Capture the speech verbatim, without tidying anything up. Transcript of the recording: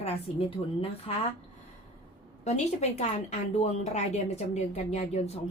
ราศีเมถุนนะคะ วันนี้จะเป็นการอ่านดวงรายเดือนประจำเดือนกันยายน